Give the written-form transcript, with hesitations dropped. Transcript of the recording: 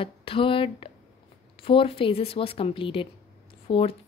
Four phases was completed. Fourth.